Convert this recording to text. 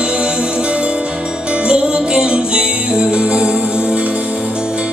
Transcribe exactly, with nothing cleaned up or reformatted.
Looking for you.